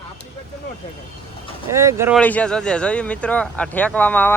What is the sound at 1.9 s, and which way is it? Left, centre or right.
Speech, centre.